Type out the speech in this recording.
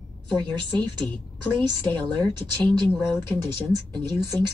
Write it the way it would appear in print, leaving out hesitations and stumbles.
For your safety, please stay alert to changing road conditions and using